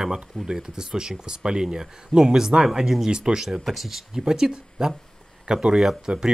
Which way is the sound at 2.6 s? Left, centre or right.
Centre.